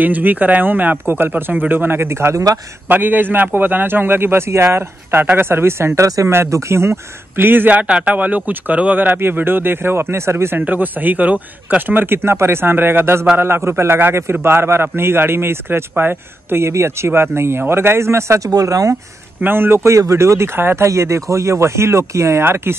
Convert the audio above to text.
Change भी कराया हूँ, मैं आपको कल परसों में वीडियो बना के दिखा दूंगा। बाकी गाइज मैं आपको बताना चाहूँगा कि बस यार टाटा का सर्विस सेंटर से मैं दुखी हूँ। प्लीज़ यार टाटा वालों कुछ करो, अगर आप ये वीडियो देख रहे हो अपने सर्विस सेंटर को सही करो। कस्टमर कितना परेशान रहेगा, 10-12 लाख रुपए लगा के फिर बार बार अपनी ही गाड़ी में स्क्रैच पाए, तो ये भी अच्छी बात नहीं है। और गाइज मैं सच बोल रहा हूँ, मैं उन लोग को ये वीडियो दिखाया था, ये देखो ये वही लोग किए हैं यार।